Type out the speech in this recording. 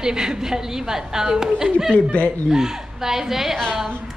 Play very badly, but You play badly. But it's very.